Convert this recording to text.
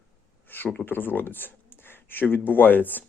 Що тут розводиться? Що відбувається?